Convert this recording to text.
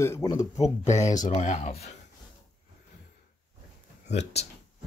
One of the bugbears that I have that